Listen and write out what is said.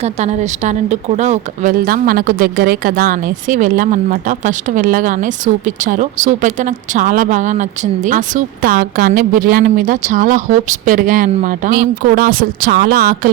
ఇంకా తన రెస్టారెంట్ కూడా వెళ్దాం, మనకు దగ్గరే కదా అనేసి వెళ్ళామన్నమాట. ఫస్ట్ వెళ్ళగానే సూప్ ఇచ్చారు. సూప్ అయితే నాకు చాలా బాగా నచ్చింది. ఆ సూప్ తాగగానే బిర్యానీ మీద చాలా హోప్స్ పెరిగాయి అనమాట. మేము కూడా అసలు చాలా ఆకలి.